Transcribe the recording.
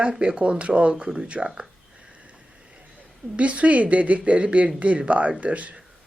Ve kontrol kuracak. Bisui dedikleri bir dil vardır.